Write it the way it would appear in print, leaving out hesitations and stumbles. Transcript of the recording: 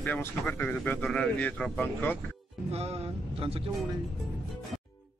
Abbiamo scoperto che dobbiamo tornare indietro a Bangkok. Transazione.